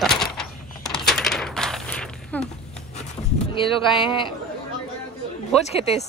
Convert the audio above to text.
ये लोग आए हैं ভোজ খেতে।